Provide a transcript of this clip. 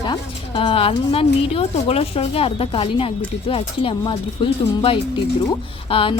ಅಲ್ಲಿ ನಾನು ವೀಡಿಯೋ ತೊಗೊಳ್ಳೋಷ್ಟ್ರೊಳಗೆ ಅರ್ಧ ಖಾಲಿನೇ ಆಗಿಬಿಟ್ಟಿತ್ತು. ಆ್ಯಕ್ಚುಲಿ ಅಮ್ಮ ಅದ್ರ ಫುಲ್ ತುಂಬ ಇಟ್ಟಿದ್ರು.